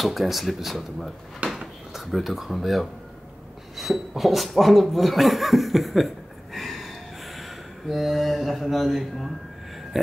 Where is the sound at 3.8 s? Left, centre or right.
Centre.